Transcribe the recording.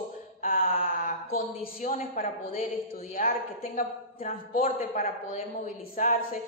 A condiciones para poder estudiar, que tenga transporte para poder movilizarse.